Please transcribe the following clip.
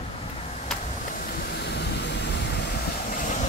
(no speech)